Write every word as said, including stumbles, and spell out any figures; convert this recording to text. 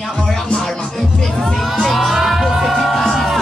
Minha maior arma. Vê se você entende, você fica liso.